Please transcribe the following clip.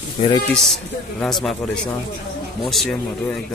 Varieties राजमाको रहेछ, मस्यमहरू एकदम।